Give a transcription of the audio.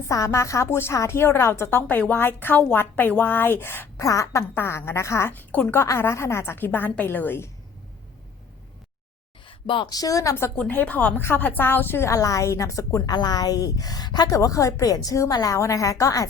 ษามาฆบูชาที่เราจะต้องไปไหว้เข้าวัดไปไหว้พระต่างๆนะคะ คุณก็อาราธนาจากที่บ้านไปเลย บอกชื่อนามสกุลให้พร้อมข้าพเจ้าชื่ออะไรนามสกุลอะไร ถ้าเกิดว่าเคยเปลี่ยนชื่อมาแล้วนะคะ ก็อาจ